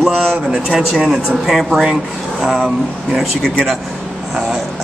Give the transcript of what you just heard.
Love and attention and some pampering. You know, she could get a